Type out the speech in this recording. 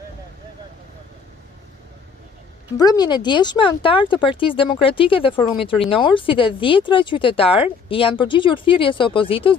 Mbrëmjen e djeshme, anëtarë të Partisë Demokratike dhe Forumit Rinor, si dhe dhjetra qytetarë, i janë përgjigjur thirrjes së opozitës.